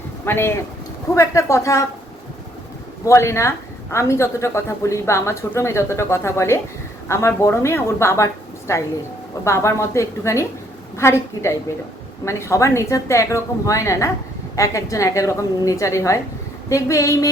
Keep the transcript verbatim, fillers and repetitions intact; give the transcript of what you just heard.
মানে খুব একটা কথা বলে না। আমি যতটা কথা বলি বা আমার ছোটো মেয়ে যতটা কথা বলে, আমার বড় মেয়ে ওর বাবার স্টাইলের, ওর বাবার মতো একটুখানি ভারিক্কি টাইপের। মানে সবার নেচার তো একরকম হয় না, না এক একজন এক এক রকম নেচারে হয়। দেখবে এই মেয়ে।